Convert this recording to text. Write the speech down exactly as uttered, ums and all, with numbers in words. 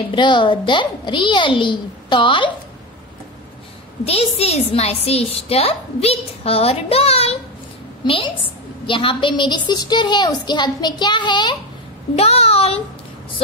Brother really tall. This is my sister with her doll. Means यहाँ पे मेरी sister है, उसके हाथ में क्या है? डॉल।